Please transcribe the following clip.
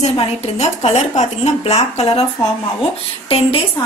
பண்ணிட்டு இருந்தா கலர் பார்த்தீங்கன்னா பிளாக் கலராக ஃபார்ம் ஆகும். 10 டேஸ்.